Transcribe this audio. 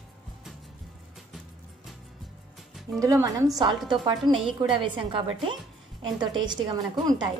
ఇందులో మనం సాల్ట్తో పాటు నెయ్యి కూడా వేసాం కాబట్టి ఎంతో టేస్టీగా మనకు ఉంటాయి.